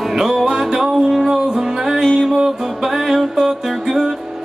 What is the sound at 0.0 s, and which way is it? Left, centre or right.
Music, centre.